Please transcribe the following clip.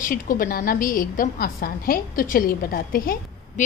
Sheet को बनाना भी एकदम आसान है, तो चलिए बनाते हैं।